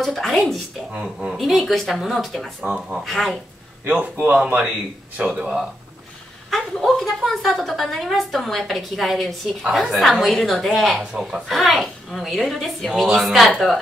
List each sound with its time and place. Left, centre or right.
0.0 s a woman's voice: centre
2.6 s speech: centre
3.0 s a woman's voice: centre
3.8 s speech: right
6.5 s a woman's voice: centre